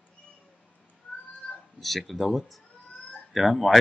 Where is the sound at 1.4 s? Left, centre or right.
Left.